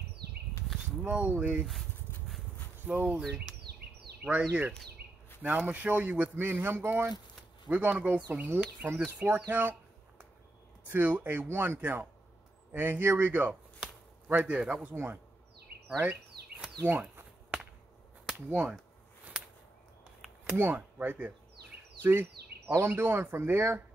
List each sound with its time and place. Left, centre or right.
1.0 s speech: centre
2.9 s speech: centre
3.2 s speech: centre
4.4 s speech: centre
7.6 s speech: centre
9.5 s a sound: right
10.9 s speech: right
13.7 s chop: centre
14.7 s speech: right
16.0 s a sound: centre
18.5 s speech: centre
20.5 s speech: right